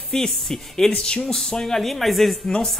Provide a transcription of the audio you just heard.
Eles tinham um sonho ali, mas eles não